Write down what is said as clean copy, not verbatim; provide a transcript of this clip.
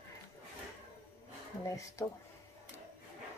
Con esto.